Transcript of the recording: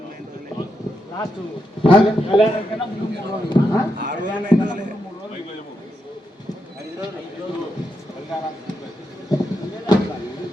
ఆ? ఆ?